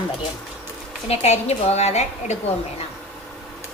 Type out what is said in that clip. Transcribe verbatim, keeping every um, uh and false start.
വരും. പിന്നെ കരിഞ്ഞു പോകാതെ എടുക്കുകയും വേണം.